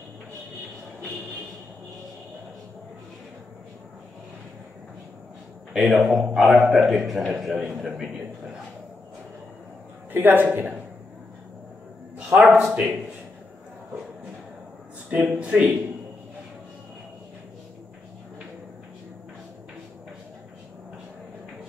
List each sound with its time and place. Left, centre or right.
5.7 s a man's voice: centre
10.1 s a man's voice: right
12.3 s speech: centre
15.0 s speech: right